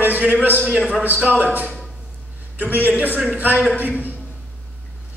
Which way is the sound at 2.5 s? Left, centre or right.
Right.